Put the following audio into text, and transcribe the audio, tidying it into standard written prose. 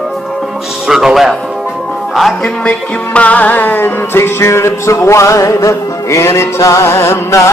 Circle left. I can make you mine, taste your lips of wine, anytime, night.